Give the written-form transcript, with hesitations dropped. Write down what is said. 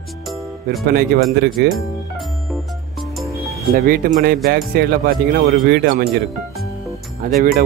விற்பனைக்கு வந்திருக்கு. இந்த வீட்டு மனை பேக் சைடில் பார்த்தீங்கன்னா ஒரு வீடு அமைஞ்சிருக்கு. அந்த வீடை.